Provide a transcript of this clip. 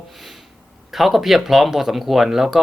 เขาก็เพียบพร้อมพอสมควรแล้วก็